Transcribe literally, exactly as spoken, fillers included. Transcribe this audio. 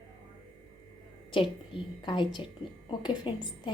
ಚಟ್ನಿ, ಕಾಯಿ chutney. Okay friends, thank.